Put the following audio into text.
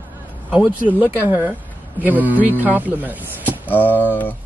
I want you to look at her, give her 3 compliments.